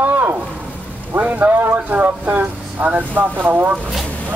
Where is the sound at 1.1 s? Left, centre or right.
Right.